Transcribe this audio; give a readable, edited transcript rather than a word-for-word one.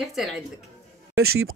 حتى لعندك. باش يبقى.